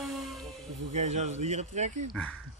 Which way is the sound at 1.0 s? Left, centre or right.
Centre.